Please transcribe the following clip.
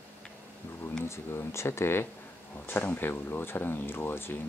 이 부분이 지금 최대 촬영 배율로 촬영이 이루어진.